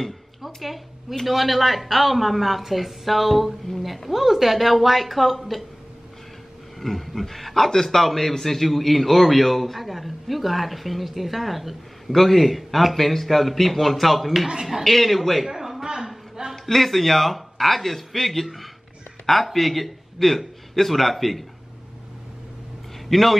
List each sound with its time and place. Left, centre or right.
1.2 s a man's voice: centre
6.8 s a man's voice: centre
15.4 s a sound: centre
15.8 s a sound: right
16.5 s a man's voice: centre
23.0 s speech: centre